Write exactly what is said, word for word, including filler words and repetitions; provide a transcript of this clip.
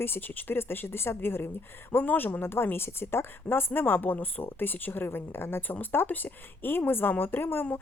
тисячі чотириста шістдесят дві гривні. Ми множимо на два місяці, так? У нас нема бонусу тисячі гривень на цьому статусі, і ми з вами отримуємо.